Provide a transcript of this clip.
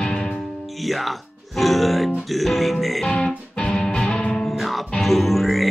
Ja hyödyllinen naapuri.